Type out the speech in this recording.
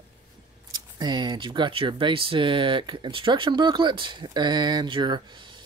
And you've got your basic instruction booklet and your